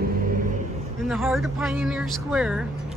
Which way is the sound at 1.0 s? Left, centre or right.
Centre.